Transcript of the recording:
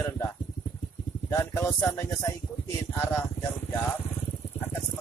Rendah. Dan kalau seandainya saya ikutin arah jarum jam, akan semakin